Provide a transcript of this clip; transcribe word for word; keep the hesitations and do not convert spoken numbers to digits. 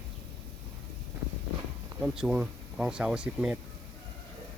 ความสูงของเสา สิบ เมตร